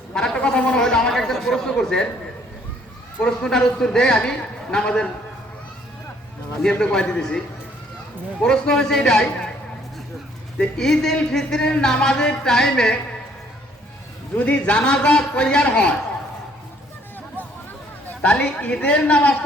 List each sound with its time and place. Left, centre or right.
0.1 s a sound: centre
3.2 s speech: centre
6.6 s speech: centre
10.6 s speech: centre
14.3 s speech: centre
18.2 s speech: centre